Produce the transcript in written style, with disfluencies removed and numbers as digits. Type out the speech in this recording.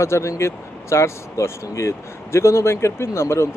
হাজার ringgit, charge 10 ringgit. যে কোনো ব্যাংকের পিন নাম্বারে।